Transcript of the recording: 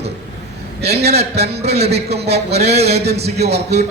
എങ്ങനെ ടെൻഡർ ലഭിക്കുമ്പോൾ ഒരേ ഏജൻസിക്ക് വർക്ക്?